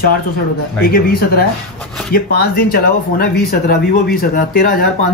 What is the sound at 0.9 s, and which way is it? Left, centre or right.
Speech, left.